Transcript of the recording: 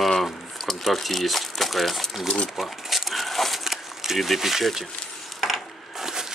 ВКонтакте есть такая группа 3D печати.